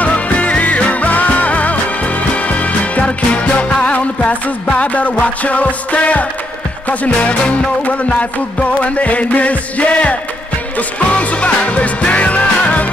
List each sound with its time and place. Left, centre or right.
0.0 s music: left